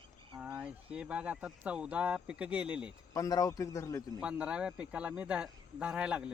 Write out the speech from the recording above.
हे बाग आता 14 पिकं गेलेले आहेत. 15वं पीक धरले तुम्ही. 15व्या पिकाला मी धरायला लागले.